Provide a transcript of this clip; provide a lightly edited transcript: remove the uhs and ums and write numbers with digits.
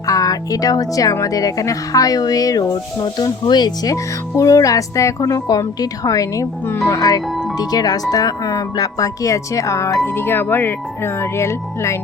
আর এটা হচ্ছে আমাদের এখানে হাইওয়ে রোড নতুন হয়েছে, পুরো রাস্তা এখনও কমপ্লিট হয়নি, আর দিকে রাস্তা বাকি আছে। আর এদিকে আবার রেল লাইন।